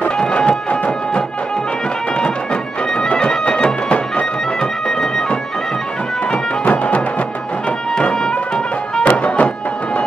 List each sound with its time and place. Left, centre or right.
0.2 s a sound: left
2.1 s music: left
4.6 s music: centre
6.6 s music: left
8.1 s music: left
9.1 s music: left